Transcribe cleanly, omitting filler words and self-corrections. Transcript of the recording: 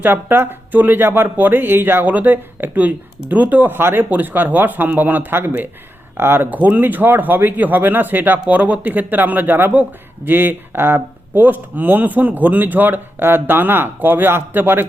চাপটা চলে যাবার পরে এই জায়গাগুলোতে একটু দ্রুত হারে পরিষ্কার হওয়ার সম্ভাবনা থাকবে। আর ঘূর্ণিঝড় হবে কি হবে না সেটা পরবর্তী ক্ষেত্রে আমরা জানাবো যে পোস্ট মনসুন ঘূর্ণিঝড় দানা কবে আসতে পারে।